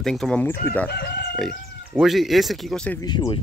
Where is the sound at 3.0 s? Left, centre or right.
Left.